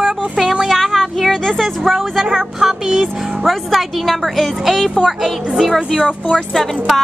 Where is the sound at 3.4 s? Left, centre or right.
Centre.